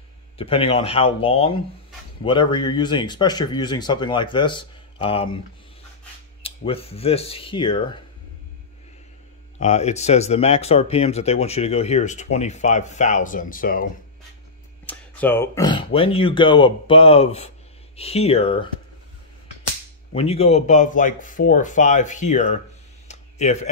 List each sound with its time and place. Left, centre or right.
0.4 s speech: centre
6.4 s speech: centre
9.6 s speech: centre
14.9 s speech: centre
20.1 s speech: centre
23.0 s a sound: centre